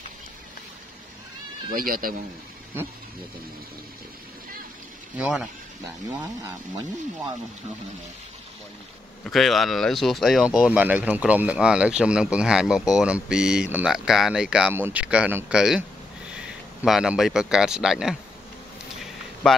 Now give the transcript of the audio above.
វិញយកទៅមកយកទៅមក ញ័រណា បាទញ័រអាមិញញ័រ។ OK បាទឥឡូវសួស្តីបងប្អូនបាទនៅក្នុងក្រុមទាំងអស់ឥឡូវខ្ញុំនឹងបង្ហាញបងប្អូនអំពីដំណាក់កាលនៃការមុនឆ្កឹះដង្កូវបាទដើម្បីបង្កើតស្ដាច់ណា។ បាទ។